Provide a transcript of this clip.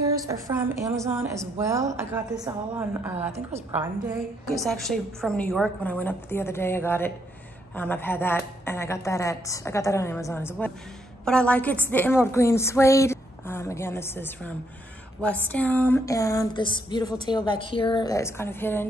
Are from Amazon as well. I got this all on, I think it was Prime Day. It's actually from New York. When I went up the other day, I got it. I've had that, and I got that on Amazon as well. But I like it. It's the emerald green suede. Again, this is from West Elm, and this beautiful table back here that is kind of hidden.